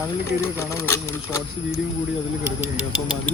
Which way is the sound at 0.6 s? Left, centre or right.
Centre.